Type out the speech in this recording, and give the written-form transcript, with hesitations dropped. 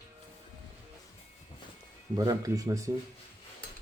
Беремо ключ на 7.